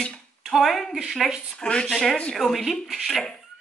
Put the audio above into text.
Tollen Geschlechtsbrötchen. Omi liebt Geschlecht.